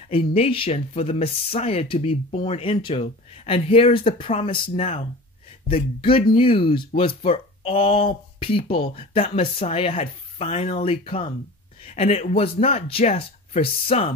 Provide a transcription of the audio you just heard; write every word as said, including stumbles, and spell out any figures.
A nation for the Messiah to be born into. And here is the promise now. The good news was for all people that Messiah had finally come. And it was not just for some.